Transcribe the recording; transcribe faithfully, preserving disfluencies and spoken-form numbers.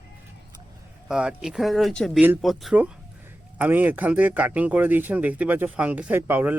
আর এখানে রয়েছে বেলপত্র, আমি এখান থেকে কাটিং করে দিয়েছিলাম, দেখতে পাচ্ছ ফাঙ্গিসাইড পাউডার।